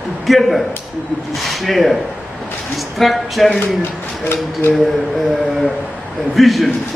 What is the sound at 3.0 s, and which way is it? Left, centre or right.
Speech, centre.